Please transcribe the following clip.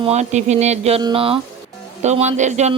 টিফিনের জন্য। তোমাদের জন্য।